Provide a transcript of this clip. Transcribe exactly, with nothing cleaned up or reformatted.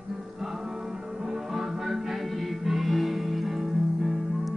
Lord, where can she be?